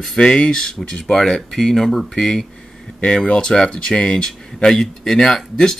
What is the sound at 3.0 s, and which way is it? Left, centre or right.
Speech, left.